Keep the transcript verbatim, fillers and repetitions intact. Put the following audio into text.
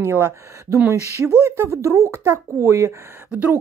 Думаю, с чего это вдруг такое? Вдруг